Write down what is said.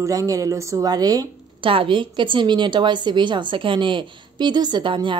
ူဒါန်းခဲ့တယ်လို့ဆိုပါတယ်။ ဒါအပြင် ကချင်ပြည်နယ်တဝိုက်စစ်ဘေးရှောင်စခန်းနဲ့ ပြည်သူစစ်သားများ